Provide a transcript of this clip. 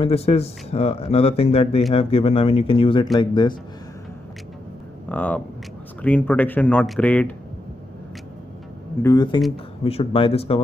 This is another thing that they have given. I mean, you can use it like this. Screen protection not great. Do you think we should buy this cover?